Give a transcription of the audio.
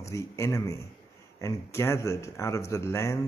The enemy and gathered out of the land.